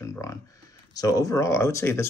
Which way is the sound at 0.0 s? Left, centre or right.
Centre.